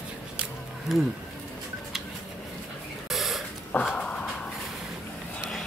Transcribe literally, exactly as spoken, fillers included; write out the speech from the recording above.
うん。